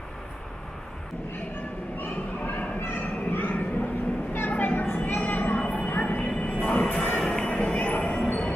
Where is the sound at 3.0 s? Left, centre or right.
Left.